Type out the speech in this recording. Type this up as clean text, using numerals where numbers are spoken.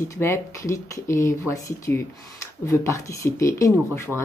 Site web, clique et voici tu veux participer et nous rejoindre.